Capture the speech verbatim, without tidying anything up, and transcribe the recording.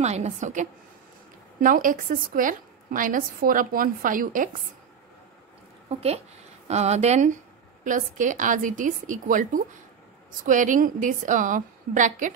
Minus, okay. Now x square minus four upon five x, okay, then plus k as it is, equal to squaring this bracket.